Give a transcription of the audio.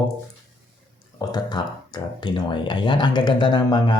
O Tatak Pinoy. Ayan, ang gaganda ng mga